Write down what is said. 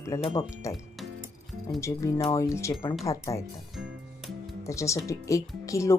आपल्याला बघता येईल, म्हणजे बिना ऑइलचे पण खाता येतात. त्याच्यासाठी 1 किलो.